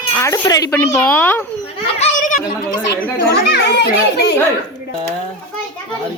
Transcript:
அடுப்பு ரெடி பண்ணிப்போம்.